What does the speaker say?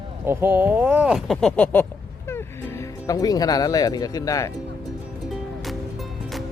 โอ้โห ต้องวิ่งขนาดนั้นเลยเหรอถึงจะขึ้นได้